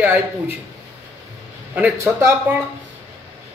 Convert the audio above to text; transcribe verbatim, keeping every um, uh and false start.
આપ્યું છે અને છતાં પણ.